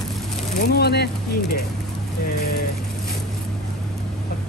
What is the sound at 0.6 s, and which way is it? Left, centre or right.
Speech, left.